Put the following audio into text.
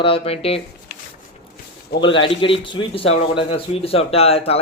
Point, உங்களுக்கு அடிக்கடி sweet சாப்பிடக்கூடாதுங்க. Sweet சாப்பிட்டா தலை.